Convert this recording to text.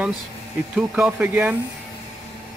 It took off again.